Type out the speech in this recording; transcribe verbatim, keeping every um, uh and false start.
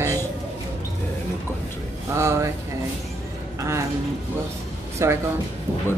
Yeah, any country. Oh, okay. Um, well, sorry, go on. But.